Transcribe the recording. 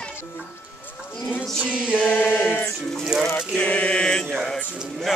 Nchi yetu ya Kenya.